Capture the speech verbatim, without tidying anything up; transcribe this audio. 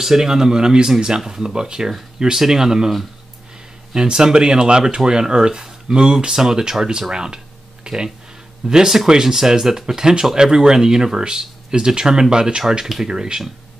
Sitting on the moon, I'm using the example from the book here. You're sitting on the moon, and somebody in a laboratory on Earth moved some of the charges around. Okay? This equation says that the potential everywhere in the universe is determined by the charge configuration.